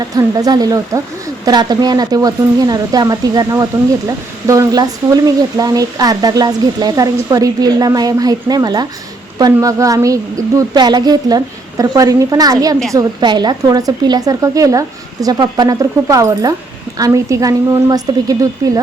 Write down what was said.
थंड झालेलं होतं. तर आता मी आहे ना ते वतून घेणार होते. आम्हा तिघांना वतून घेतलं. 2 ग्लास फुल मी घेतला आणि एक अर्धा ग्लास घेतला आहे, कारण की परी पिल ना माहीत नाही मला. पण मग आम्ही दूध प्यायला घेतलं, तर परीने पण आली आमच्यासोबत प्यायला. थोडंसं पिल्यासारखं केलं. तिच्या पप्पांना तर खूप आवडलं. आम्ही तिघांनी मिळून मस्तपैकी दूध पिलं.